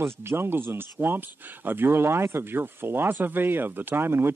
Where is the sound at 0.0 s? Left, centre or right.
Right.